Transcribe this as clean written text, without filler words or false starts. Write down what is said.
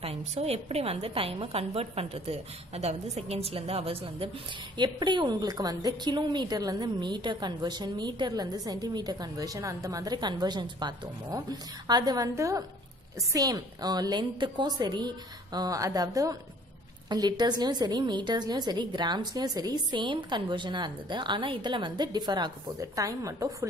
Time. So எப்படி வந்து டைமை கன்வெர்ட் பண்ணுறது, அதாவது செகண்ட்ஸ்லேருந்து ஹவர்ஸ்லேருந்து எப்படி உங்களுக்கு வந்து கிலோமீட்டர்லேருந்து மீட்டர் கன்வர்ஷன், மீட்டர்லேருந்து சென்டிமீட்டர் கன்வர்ஷன், அந்த மாதிரி கன்வர்ஷன்ஸ் பார்த்தோமோ அது வந்து சேம் லென்த்துக்கும் சரி, அதாவது லிட்டர்ஸ்லையும் சரி, மீட்டர்ஸ்லையும் சரி, கிராம்ஸ்லையும் சரி சேம் கன்வர்ஷனாக இருந்தது. ஆனால் இதில் வந்து டிஃபர் ஆக போகுது. டைம் மட்டும் ஃபுல்.